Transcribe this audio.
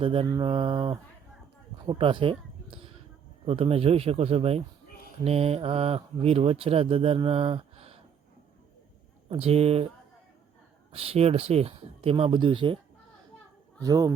દાદાના ફોટા છે, તો તમે જોઈ શકો છો ભાઈ. અને આ વીર વછરાજ દાદાના જે શેડ છે તેમાં બધું છે. જો.